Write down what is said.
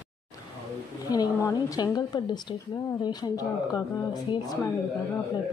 இன்றைக்கி மார்னிங் செங்கல்பட்டு டிஸ்ட்ரிக்டில் ration ஜாப்க்காக salesman இதுக்காக அப்ளை.